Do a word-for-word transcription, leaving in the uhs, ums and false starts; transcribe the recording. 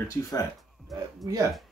You're too fat. Uh, yeah.